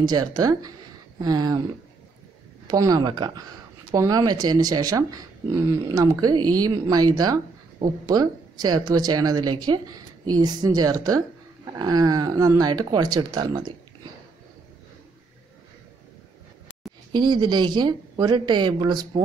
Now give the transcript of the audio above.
ചേർത്ത് പൊങ്ങാൻ വെക്കാം. പൊങ്ങാൻ വെച്ചതിന് ശേഷം നമുക്ക് ഈ മൈദ ഉപ്പ് ചേർത്ത് വെച്ചതിലേക്ക് ഈസ്റ്റും ചേർത്ത് നന്നായിട്ട് കുഴച്ചെടുത്താൽ മതി. ഇനി ഇതിലേക്ക് 1 ടേബിൾ സ്പൂൺ.